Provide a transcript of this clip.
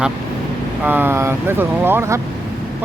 ครับ ในส่วนของล้อนะครับ